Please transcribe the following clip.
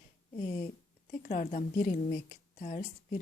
Tekrardan bir ilmek ters, bir